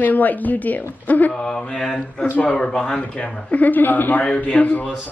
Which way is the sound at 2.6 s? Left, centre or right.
Centre.